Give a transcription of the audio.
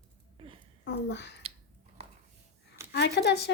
Allah. Arkadaşlar.